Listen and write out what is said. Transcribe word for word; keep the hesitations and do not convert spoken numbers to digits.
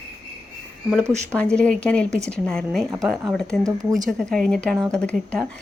നമ്മൾ പുഷ്പാഞ്ജലി കഴിക്കാൻ ഏൽപ്പിച്ചിട്ടുണ്ടായിരുന്നേ. അപ്പോൾ അവിടുത്തെ എന്തോ പൂജയൊക്കെ കഴിഞ്ഞിട്ടാണ് നമുക്കത് കിട്ടുക.